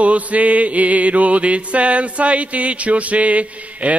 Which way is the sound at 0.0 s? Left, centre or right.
Right.